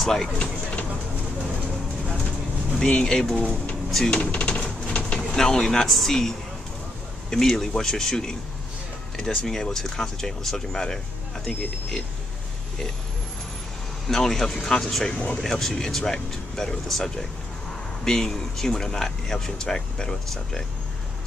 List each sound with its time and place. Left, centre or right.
0.0 s speech: centre
0.4 s speech: left
2.8 s speech: centre
4.1 s a sound: left
5.3 s speech: centre
14.0 s speech: centre
15.1 s speech: left
15.4 s speech: centre